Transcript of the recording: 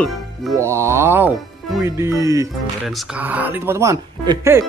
Wow, widih, keren sekali teman-teman.